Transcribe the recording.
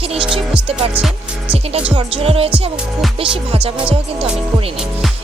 নিশ্চয়ই বুঝতে পারছেন চিকেনটা ঝরঝরা রয়েছে এবং খুব বেশি ভাজা ভাজাও কিন্তু আমি করিনি।